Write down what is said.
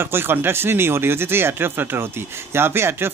कोई कॉन्ट्रैक्शन ही नहीं हो रही होती तो ये एट्रियल फ्लटर होती है। यहाँ पे एट्रियल।